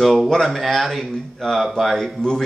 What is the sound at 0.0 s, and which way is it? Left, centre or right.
Speech, centre.